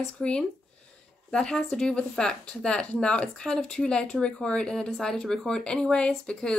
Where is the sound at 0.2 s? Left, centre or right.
Centre.